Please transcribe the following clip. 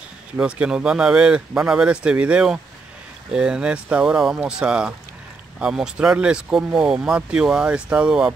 Los que nos van a ver este video. En esta hora vamos a mostrarles cómo Matthew ha estado.